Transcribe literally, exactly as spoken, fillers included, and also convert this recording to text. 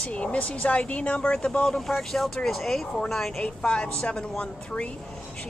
Missy's I D number at the Baldwin Park Shelter is A four nine eight five seven one three. She